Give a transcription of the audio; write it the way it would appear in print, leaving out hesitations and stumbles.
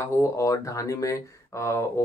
हो और धानी में।